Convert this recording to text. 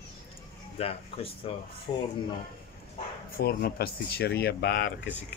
Da questo forno pasticceria bar che si